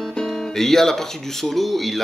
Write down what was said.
Et il y a la partie du solo, il